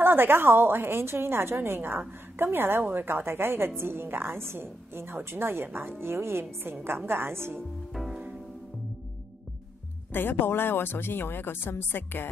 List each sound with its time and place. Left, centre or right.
0.0 s a woman's voice: right
7.9 s music: centre
10.1 s speech: left